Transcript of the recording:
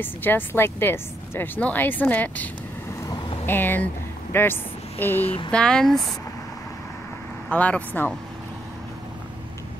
It's just like this. There's no ice on it, and there's a bands, a lot of snow.